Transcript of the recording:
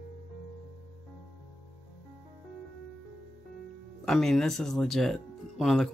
I mean, this is legit one of the